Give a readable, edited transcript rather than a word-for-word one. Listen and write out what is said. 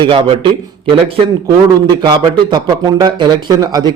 కాబట్టి, election code ఉంది కాబట్టి తప్పకుండా ఎలక్షన్.